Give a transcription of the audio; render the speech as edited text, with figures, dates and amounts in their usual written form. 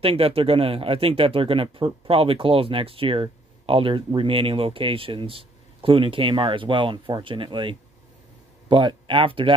I think that they're gonna probably close next year, all their remaining locations, including Kmart as well, unfortunately. But after that,